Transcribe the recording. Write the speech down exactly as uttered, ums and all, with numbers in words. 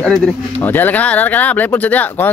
Ari dire. Oh, diya lang ka, dara ka na, blindfold sa diya. Kuha.